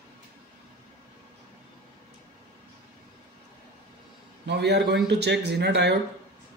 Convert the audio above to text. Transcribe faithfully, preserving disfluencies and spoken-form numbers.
Now we are going to check Zener diode.